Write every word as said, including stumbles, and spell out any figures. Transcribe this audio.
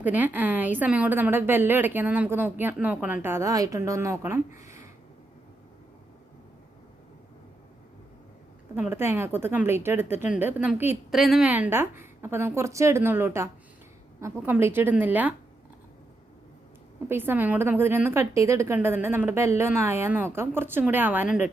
പിന്നെ ഈ സമയം കൊണ്ട് നമ്മുടെ ബെല്ലം ഇടയ്ക്കൊന്ന് നമുക്ക് നോക്കി നോക്കണം കേട്ടോ, അതായിട്ടുണ്ടോ എന്ന് നോക്കണം. അപ്പോൾ നമ്മുടെ തേങ്ങാക്കൊത്ത് കംപ്ലീറ്റ് എടുത്തിട്ടുണ്ട്. അപ്പോൾ നമുക്ക് ഇത്രയൊന്നും വേണ്ട, അപ്പോൾ നമുക്ക് കുറച്ചേ ഇടുന്നുള്ളൂ കേട്ടോ. അപ്പോൾ കംപ്ലീറ്റ് ഇടുന്നില്ല. അപ്പോൾ ഈ സമയം കൊണ്ട് നമുക്കിതിനൊന്ന് കട്ട് ചെയ്തെടുക്കേണ്ടതുണ്ട്. നമ്മുടെ ബെല്ലം ഒന്ന് ആയാൽ നോക്കാം, കുറച്ചും കൂടി ആവാനുണ്ട്.